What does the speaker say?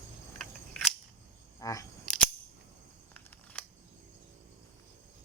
อ่ะ